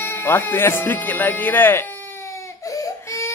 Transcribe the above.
Waktunya sedikit lagi, Dek.